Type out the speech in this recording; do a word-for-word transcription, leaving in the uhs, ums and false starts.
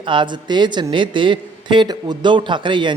आज तेच नेते थेट उद्धव ठाकरे.